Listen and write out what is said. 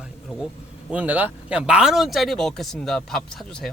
그리고 오늘 내가 그냥 10,000원짜리 먹겠습니다. 밥 사주세요.